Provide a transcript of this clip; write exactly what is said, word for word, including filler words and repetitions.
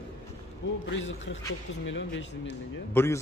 Bu bir yuz qirq to'qqiz million besh yuz mingligi. Bir yuz.